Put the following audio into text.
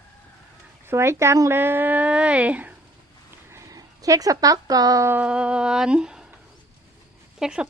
สวยจังเลย เช็คสต็อกก่อน เช็คส